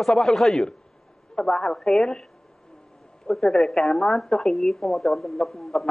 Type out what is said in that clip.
صباح الخير. صباح الخير. أسرة الكلمات تحييكم وتقدم لكم برنامج.